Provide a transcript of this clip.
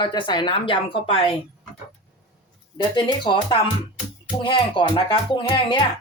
เราจะใส่น้ำยำเข้าไป เดี๋ยวตอนนี้ขอตำกุ้งแห้งก่อนนะคะ กุ้งแห้งเนี่ย